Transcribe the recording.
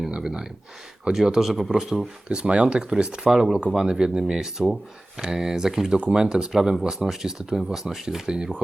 Na wynajem. Chodzi o to, że po prostu to jest majątek, który jest trwale ulokowany w jednym miejscu, z jakimś dokumentem, z prawem własności, z tytułem własności do tej nieruchomości.